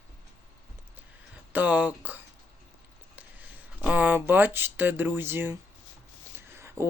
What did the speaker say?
Так. Бачите, друзі.